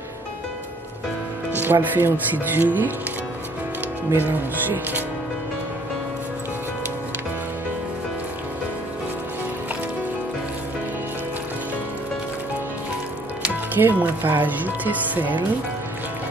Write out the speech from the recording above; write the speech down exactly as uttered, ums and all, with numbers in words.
Mwen pral fè yon ti diri melanje. Ok, mwen pa ajoute sèl.